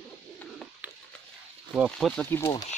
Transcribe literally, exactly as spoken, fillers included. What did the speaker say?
Bobot lagi bos.